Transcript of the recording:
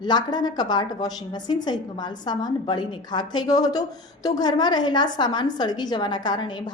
લાકડાના કબાટ, washing machine સહિતનો માલ સામાન બળીને ખાખ થઈ ગયો હતો. તો ઘરમાં રહેલા સામાન સળગી જવાના કારણે.